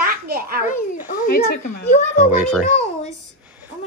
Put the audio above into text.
Get out. Oh, I took him out. You have a runny nose.